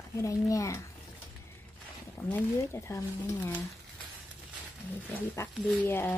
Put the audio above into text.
Vô đây nha. Cộng lá dứa cho thơm cả nhà. Thì sẽ đi bắt đi.